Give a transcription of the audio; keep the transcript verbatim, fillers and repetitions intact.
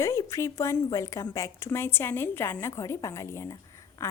Everyone, welcome back to my channel রান্নাঘরে বাঙালিয়ানা।